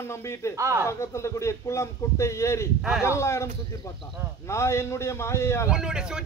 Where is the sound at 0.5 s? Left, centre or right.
Right.